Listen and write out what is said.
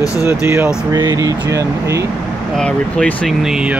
This is a DL380 Gen 8, replacing the